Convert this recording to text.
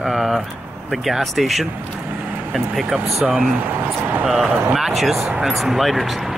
The gas station and pick up some matches and some lighters.